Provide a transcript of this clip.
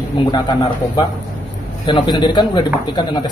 Menggunakan narkoba. Teh Novi sendiri kan udah dibuktikan dengan tes.